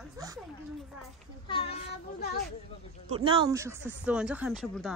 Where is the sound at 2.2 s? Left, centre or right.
Left.